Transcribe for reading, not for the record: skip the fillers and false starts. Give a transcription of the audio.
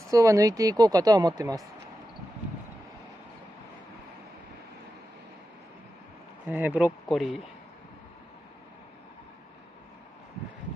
草は抜いていこうかとは思ってます。ブロッコリー。